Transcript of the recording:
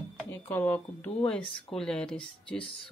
E coloco 2 colheres de